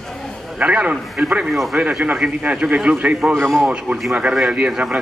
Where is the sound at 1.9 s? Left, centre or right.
Centre.